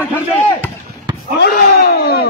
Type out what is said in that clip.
ଛାଡ଼ି ଦେ।